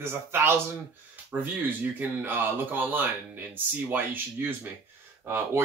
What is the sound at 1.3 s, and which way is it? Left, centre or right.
Speech, centre.